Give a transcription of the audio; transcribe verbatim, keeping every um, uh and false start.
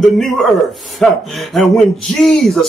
The new earth. And when Jesus